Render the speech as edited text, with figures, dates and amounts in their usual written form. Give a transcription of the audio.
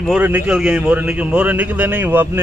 मोरे निकल गए, मोरे निकलते नहीं, वो अपने।